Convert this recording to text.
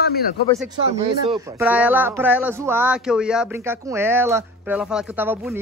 Mina, conversei com sua mina pra ela zoar, que eu ia brincar com ela, pra ela falar que eu tava bonito.